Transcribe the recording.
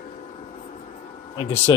Like I said,